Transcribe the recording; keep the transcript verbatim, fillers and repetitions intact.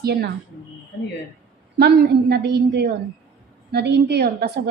Yan na. Ano yun? Ma'am, nadiin ko yun. Nadiin ko yun. Tapos.